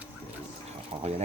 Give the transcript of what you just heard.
ขออนุญาต